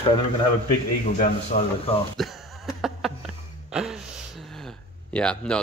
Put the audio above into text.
And then we're going to have a big eagle down the side of the car. Yeah, no,